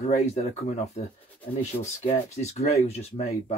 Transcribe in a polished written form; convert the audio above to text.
Greys that are coming off the initial sketch. This grey was just made by